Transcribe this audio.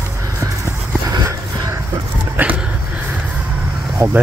All